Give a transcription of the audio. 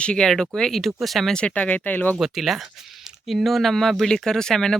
ಎರಡಕ್ಕೂ ಇದಕ್ಕೂ semen set ಆಗೈತಾ ಇಲ್ವೋ ಗೊತ್ತಿಲ್ಲ. ಇನ್ನೂ ನಮ್ಮ ಬಿಳಿ ಕರು ಸೆಮೆನು.